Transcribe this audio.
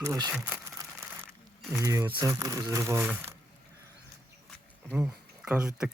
І оце зірвали. Ну, кажуть, так.